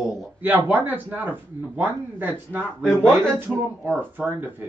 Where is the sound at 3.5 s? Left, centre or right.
Right.